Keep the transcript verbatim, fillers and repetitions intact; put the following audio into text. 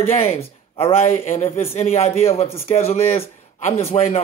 Games, all right? And if it's any idea of what the schedule is, I'm just waiting on.